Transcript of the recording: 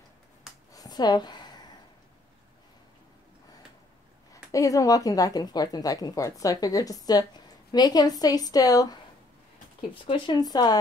So he's been walking back and forth and back and forth. So I figured just to make him stay still, keep Skwish inside.